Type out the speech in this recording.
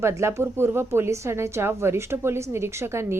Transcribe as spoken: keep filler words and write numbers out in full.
बदलापूर पूर्व पोलीस ठाण्याच्या वरिष्ठ पोलीस निरीक्षकांनी.